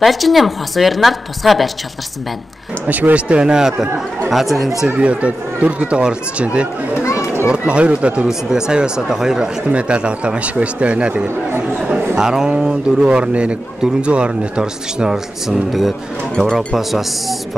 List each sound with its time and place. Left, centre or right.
0.0 s a woman's voice: centre
2.9 s speech: right; by 3.7 s centre
4.3 s a woman's voice: centre
4.8 s speech: right
9.7 s a woman's voice: right; by 17.4 s centre